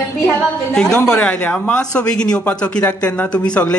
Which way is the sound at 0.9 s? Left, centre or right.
Centre.